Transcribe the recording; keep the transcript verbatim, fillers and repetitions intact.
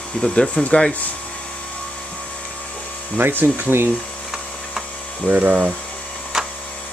See the difference, guys? Nice and clean with uh.